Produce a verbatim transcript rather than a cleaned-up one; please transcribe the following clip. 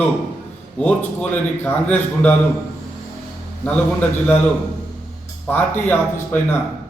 ఓర్చుకోలేని కాంగ్రెస్ గుండాలు నల్గొండ జిల్లాలో party office పైన.